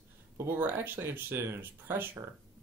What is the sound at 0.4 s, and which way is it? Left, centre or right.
Speech, right.